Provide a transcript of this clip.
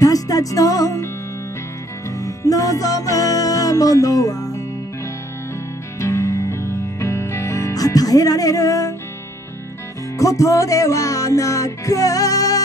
私たちの望むものは与えられることではなく。